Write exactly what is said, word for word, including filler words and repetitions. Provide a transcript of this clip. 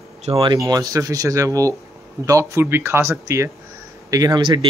जो हमारी monster fishes है वो डॉग फूड भी खा सकती है, लेकिन हम इसे।